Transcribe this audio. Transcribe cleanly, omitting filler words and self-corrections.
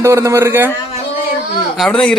வந்த மாதிரி இருக்கா? அப்படிதான்.